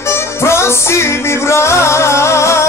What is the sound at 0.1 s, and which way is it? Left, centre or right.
Music, left.